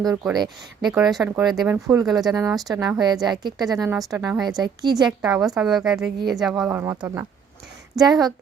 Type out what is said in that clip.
করে ডেকোরেশন করে দেবেন, ফুলগুলো যেন নষ্ট না হয়ে যায়, কেকটা যেন নষ্ট না হয়ে যায়। কী যে একটা অবস্থা দোকানে গিয়ে যা বলার মতো না। যাই হোক।